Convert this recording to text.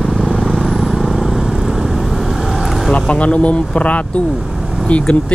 Lapangan Umum Pratu I.